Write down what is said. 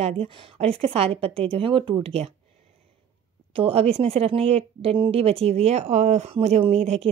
दिया और इसके सारे पत्ते जो हैं वो टूट गया। तो अब इसमें सिर्फ ना ये डंडी बची हुई है और मुझे उम्मीद है कि।